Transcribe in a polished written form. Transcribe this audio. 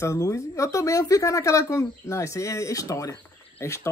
Luzes, eu também ia ficar naquela. Não, isso aí é história. É história.